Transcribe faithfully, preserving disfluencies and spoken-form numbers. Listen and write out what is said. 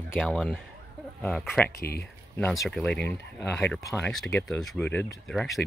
Gallon uh, Kratky non-circulating uh, hydroponics to get those rooted. They're actually